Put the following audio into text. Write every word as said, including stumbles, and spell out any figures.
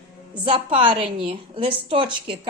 Запарені листочки.